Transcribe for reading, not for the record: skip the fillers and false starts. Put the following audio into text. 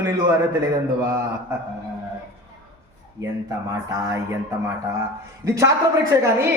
నిలువారో తెలియదందువా. ఎంత మాట, ఎంత మాట! ఇది క్షాత్ర పరీక్ష కానీ.